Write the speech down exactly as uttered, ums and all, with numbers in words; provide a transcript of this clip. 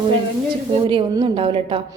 പൂരി ഒന്നും ഉണ്ടാവില്ല കേട്ടോ.